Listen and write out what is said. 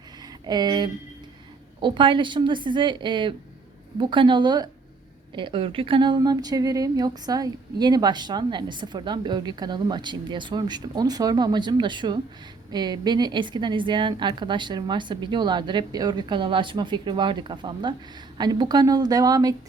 O paylaşımda size bu kanalı örgü kanalına mı çevireyim yoksa yeni baştan, yani sıfırdan bir örgü kanalı mı açayım diye sormuştum. Onu sorma amacım da şu. Beni eskiden izleyen arkadaşlarım varsa biliyorlardır. Hep bir örgü kanalı açma fikri vardı kafamda. Hani bu kanalı devam